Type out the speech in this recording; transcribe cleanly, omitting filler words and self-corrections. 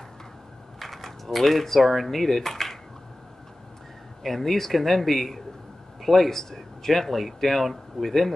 The lids are needed, and these can then be placed gently down within the